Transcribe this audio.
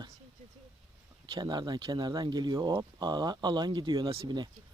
Kenardan kenardan geliyor. Hop, alan gidiyor nasibine.